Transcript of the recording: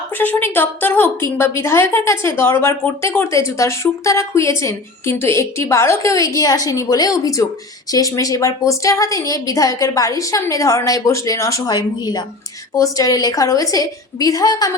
প্রশাসনিক দপ্তর হোক কিংবা বিধায়কের কাছে দরবার করতে করতে জুতার শুকতারা খুইয়েছেন, কিন্তু একটি বারও কেউ এগিয়ে আসেনি বলে অভিযোগ। শেষমেশ এবার পোস্টার হাতে নিয়ে বিধায়কের বাড়ির সামনে ধর্নায় বসলেন অসহায় মহিলা। পোস্টারে লেখা রয়েছে, বিধায়ক আমাকে।